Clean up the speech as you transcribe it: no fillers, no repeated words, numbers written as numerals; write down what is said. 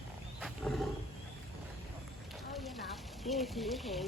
นี่สีแข็ง